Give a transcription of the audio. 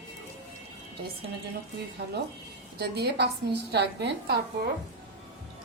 এটা স্কিনের জন্য খুবই ভালো। এটা দিয়ে 5 মিনিট রাখবেন, তারপর।